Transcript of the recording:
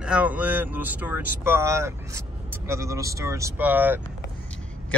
Outlet, little storage spot, another little storage spot.